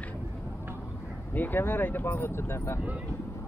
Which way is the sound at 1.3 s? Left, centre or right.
Left.